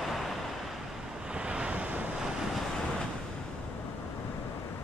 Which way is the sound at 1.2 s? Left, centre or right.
Right.